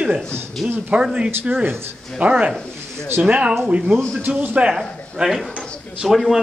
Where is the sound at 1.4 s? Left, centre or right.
Right.